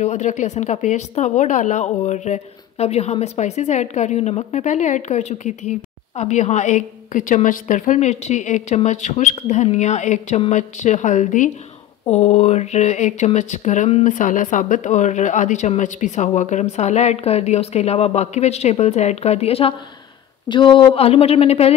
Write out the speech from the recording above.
जो अदरक लहसुन का पेस्ट था वो डाला और अब यहाँ मैं स्पाइसेस ऐड कर रही हूँ। नमक मैं पहले ऐड कर चुकी थी। अब यहाँ 1 चम्मच दरफल मिर्ची, 1 चम्मच खुश्क धनिया, 1 चम्मच हल्दी और 1 चम्मच गरम मसाला साबुत और आधी चम्मच पिसा हुआ गरम मसाला ऐड कर दिया। उसके अलावा बाकी वेजिटेबल्स ऐड कर दी। अच्छा, जो आलू मटर मैंने पहले